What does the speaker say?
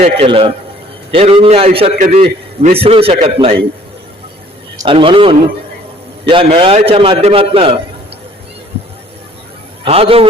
केलं. हे ऋण मी आयुष्यात कधी विसरू शकत नाही. आणि म्हणून या मेळाव्याच्या माध्यमातून हा जो